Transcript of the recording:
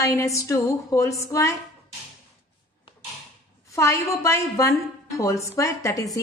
Minus 2 whole square, 5 by 1 whole square, that is.